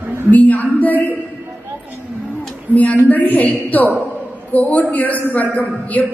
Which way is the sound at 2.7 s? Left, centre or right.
Left.